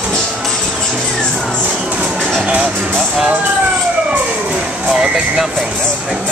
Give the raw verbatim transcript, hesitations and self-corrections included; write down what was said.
Uh-oh, uh-oh. Oh, a big nothing. That was a big nothing.